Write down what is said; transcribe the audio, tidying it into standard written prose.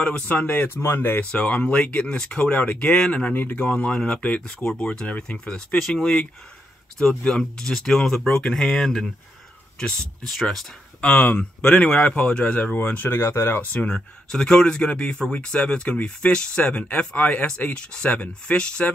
It was Sunday, it's Monday, so I'm late getting this code out again, and I need to go online and update the scoreboards and everything for this fishing league. Still, I'm just dealing with a broken hand and just stressed. But anyway, I apologize, everyone. Should have got that out sooner. So the code is going to be for week 7. It's going to be fish7, F-I-S-H 7. Fish7.